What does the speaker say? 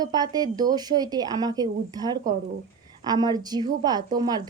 পাতের দোষ হইতে আমাকে উদ্ধার করো। আমার জিহ্বা তোমার।